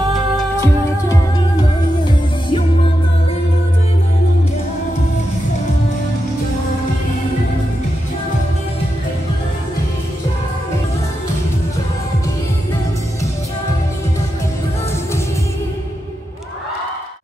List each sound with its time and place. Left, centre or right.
0.6 s music: centre